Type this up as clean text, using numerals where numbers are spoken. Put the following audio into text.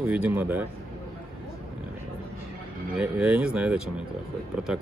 Видимо, да. Я не знаю, зачем они туда ходят.